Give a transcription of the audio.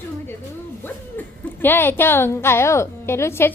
Thiab coj nqaim ces lub tsheb.